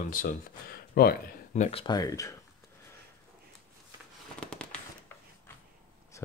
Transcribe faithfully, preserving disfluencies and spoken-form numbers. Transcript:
Johnson. Right, next page. So